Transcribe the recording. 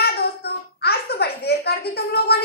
दोस्तों, आज तो बड़ी देर कर दी तुम लोगों ने।